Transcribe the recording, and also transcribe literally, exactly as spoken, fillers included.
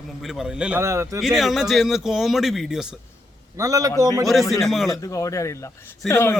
മുമ്പിൽ പറയില്ല അല്ലേ? അതെ, അതെ, ഇനി അണ്ണൻ ചെയ്യുന്നത് കോമഡി വീഡിയോസ്, നല്ല നല്ല കോമഡി. ഓരോ സിനിമകള്. ഇത് കോമഡി അറിയില്ല. സിനിമകൾ.